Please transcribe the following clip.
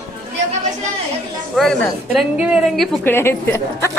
बघ ना, रंगीबेरंगी फुकड्या आहेत त्या.